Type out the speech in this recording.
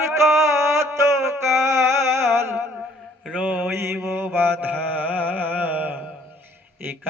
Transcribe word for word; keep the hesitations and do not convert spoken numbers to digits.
কত কাল রইব বাধা। এ।